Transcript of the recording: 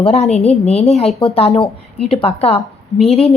యువరాణిని నేనే అయిపోతాను. ఇటు పక్క మీది.